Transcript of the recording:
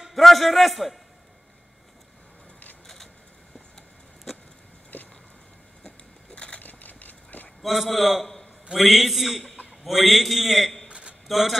Dražen Resler. Gospodo vojnici, vojnikinje, dočasnici.